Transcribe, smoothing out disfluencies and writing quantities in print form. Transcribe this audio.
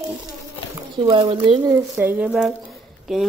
To I will live in the about game.